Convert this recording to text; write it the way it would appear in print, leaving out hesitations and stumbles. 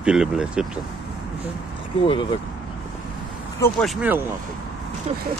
Пили, блядь, ёпта. Кто это так? Кто посмел, нахуй?